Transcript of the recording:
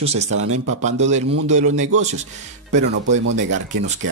Se estarán empapando del mundo de los negocios, pero no podemos negar que nos quedamos.